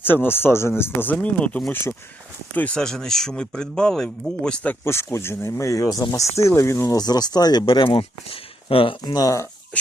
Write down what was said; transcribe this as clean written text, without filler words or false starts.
Це в нас саджанець на заміну, тому що той саджанець, що ми придбали, був ось так пошкоджений. Ми його замастили, він у нас зростає, беремо на